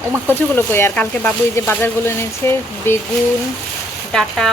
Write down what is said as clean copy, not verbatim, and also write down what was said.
ওমা কচুগুলো কই? আর কালকে বাবু এই যে বাজারগুলো এনেছে, বেগুন, ডাটা।